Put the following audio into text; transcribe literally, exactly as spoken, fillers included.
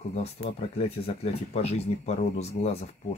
Колдовства, проклятие, заклятие по жизни, по роду, сглазов, порчи.